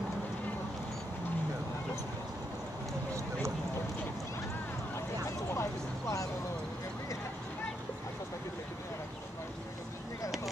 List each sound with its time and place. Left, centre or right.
5.5 s vehicle: left